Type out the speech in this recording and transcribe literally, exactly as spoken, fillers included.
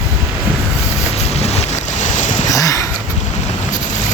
Ah.